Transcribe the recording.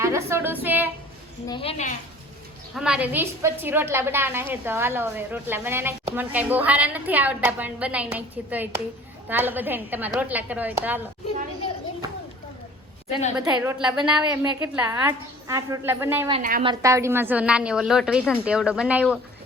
આ રસોડું છે ને હે ને અમારે 20-25 રોટલા બનાવવાના છે. તો હાલો હવે રોટલા બનાવી નાખી. મને કઈ બહુ સારા નથી આવડતા, પણ બનાવી નાખી તોય તે. તો હાલો, બધાને તમારે રોટલા કરવા હોય તો હાલો. બધાય રોટલા બનાવે. મેં કેટલા આઠ આઠ રોટલા બનાવ્યા ને અમારા તાવડીમાં જો નાની એવો લોટ લીધો ને તેવડો બનાવ્યો.